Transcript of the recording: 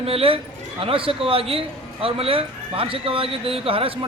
ಮೇಲೆ ಅನವಶ್ಯಕವಾಗಿ ಅವ್ರ ಮೇಲೆ ಮಾನಸಿಕವಾಗಿ, ದೈಹಿಕ ಹರಾಸ್ಮೆಂಟ್.